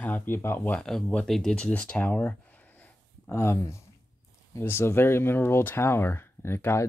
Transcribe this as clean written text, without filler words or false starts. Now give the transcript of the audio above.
Happy about what they did to this tower. This is a very memorable tower, and it got